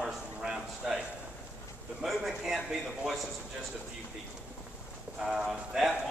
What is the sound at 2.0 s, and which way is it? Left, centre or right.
Speech, centre.